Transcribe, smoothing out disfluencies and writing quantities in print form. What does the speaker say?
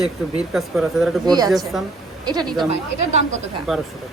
একটু ভিড় কাজ করা আছে, যারা একটু গর্জিয়াস চান এটা নিতে পারেন। এটার দাম কত ভাই? 1200 টাকা।